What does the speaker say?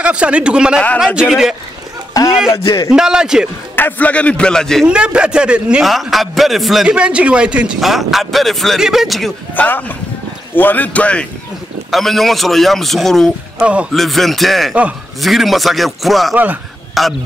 Ka fisa ni dugumana ye, kana jigin dɛ. A lajɛ. N'Ala cɛ. A ye fulakɛ nin bɛɛ lajɛ. Ne bɛɛ tɛ dɛ. Ni A bɛɛ de filɛ nin ye. I bɛ n jigin wa i tɛ n jigin? A bɛɛ de filɛ nin ye. I bɛ n jigin. Wa ni tɔ ye, an bɛ ɲɔgɔn sɔrɔ Yamoussoukro le 21. Zikiri masakɛ kura. Voilà. A.